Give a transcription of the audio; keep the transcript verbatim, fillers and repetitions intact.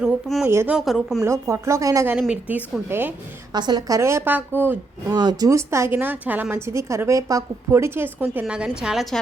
రూపము ఏదో ఒక రూపంలో పొట్టలోకైనా కానీ మీరు తీసుకుంటే అసలు కరివేపాకు జ్యూస్ తాగినా చాలా మంచిది. కరివేపాకు పొడి చేసుకొని తిన్నా కానీ చాలా చాలా.